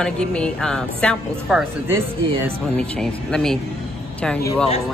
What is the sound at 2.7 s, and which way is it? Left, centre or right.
Speech, centre.